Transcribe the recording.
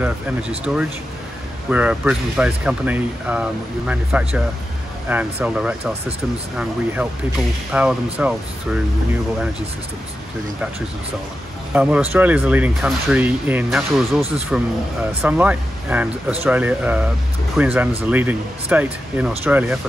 Earth Energy Storage. We're a Brisbane-based company. We manufacture and sell direct our systems, and we help people power themselves through renewable energy systems, including batteries and solar. Well, Australia is a leading country in natural resources from sunlight, and Queensland is a leading state in Australia for